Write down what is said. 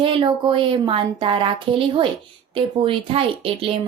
જે લોકોએ માનતા રાખેલી હોય તે પૂરી થાય એટલે.